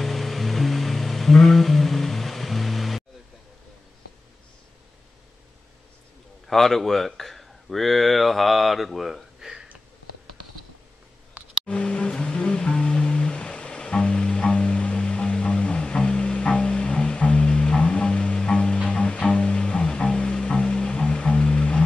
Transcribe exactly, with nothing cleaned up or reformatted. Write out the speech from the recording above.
Hard at work. Real hard at work.